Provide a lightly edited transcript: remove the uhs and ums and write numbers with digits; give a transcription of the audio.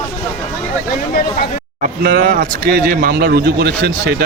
আপনারা আজকে যে মামলা রুজু করেছেন সেটা।